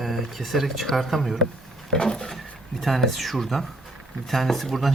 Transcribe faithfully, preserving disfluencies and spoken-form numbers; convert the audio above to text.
Keserek çıkartamıyorum. Bir tanesi şurada. Bir tanesi buradan.